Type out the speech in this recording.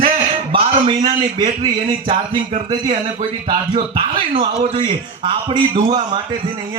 12 મહિનાની બેટરી એની ચાર્જિંગ કરી દેજે અને કોઈ દી ટાઢિયો તાવે નો આવવો જોઈએ. આપણી દુઆ માટે થઈને અહીંયા.